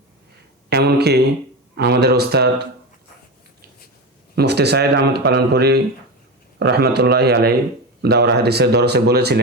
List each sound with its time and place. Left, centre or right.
0.7 s speech: right
4.4 s speech: right